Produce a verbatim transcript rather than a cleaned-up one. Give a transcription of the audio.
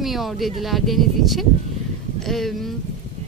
Dediler deniz için. Ee,